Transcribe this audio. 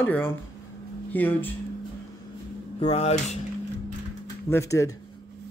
Laundry room, huge garage, lifted.